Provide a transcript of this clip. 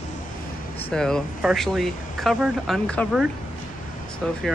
So partially covered, uncovered. So if you're